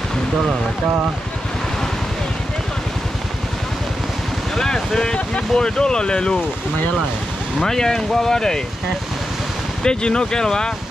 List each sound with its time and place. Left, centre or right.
4.6 s speech: centre
7.6 s speech: centre
9.8 s speech: centre